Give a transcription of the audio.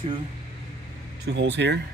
Two holes here.